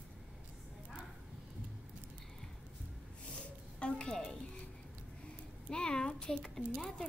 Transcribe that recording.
Okay, now take another.